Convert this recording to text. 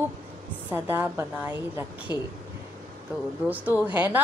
सदा बनाए रखे। तो दोस्तों, है ना।